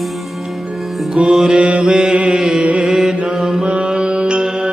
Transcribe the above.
गुरवे नमः।